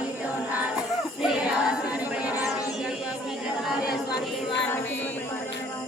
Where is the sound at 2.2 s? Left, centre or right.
Centre.